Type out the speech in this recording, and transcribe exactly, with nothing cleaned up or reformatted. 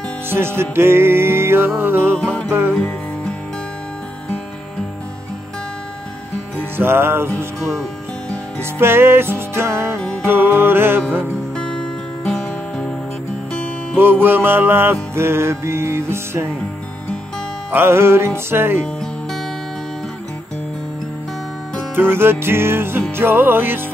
Since the day of my birth. His eyes was closed, his face was turned toward heaven. Lord, will my life there be the same? I heard him say, but through the tears of joy his